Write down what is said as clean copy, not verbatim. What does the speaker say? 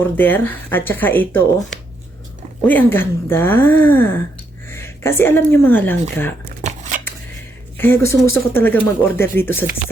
Order. At saka ito, oh. Uy, ang ganda. Kasi alam niyo, mga langga, kaya gustong gusto ko talaga mag-order dito sa